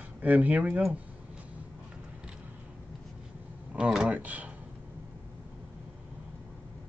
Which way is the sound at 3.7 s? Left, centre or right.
Right.